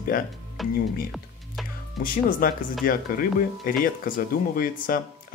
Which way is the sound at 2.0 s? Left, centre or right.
Left.